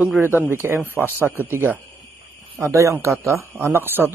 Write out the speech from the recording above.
Pengkreditan BKM fasa ketiga. Ada yang kata anak satu.